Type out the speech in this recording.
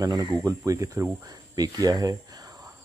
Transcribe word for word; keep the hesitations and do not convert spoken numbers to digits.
मैंने उन्हें गूगल पे के थ्रू पे किया है।